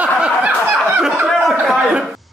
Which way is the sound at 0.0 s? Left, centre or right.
Right.